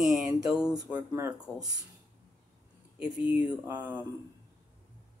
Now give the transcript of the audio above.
And those work miracles. If you